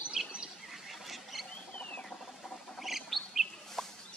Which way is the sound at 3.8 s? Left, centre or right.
Centre.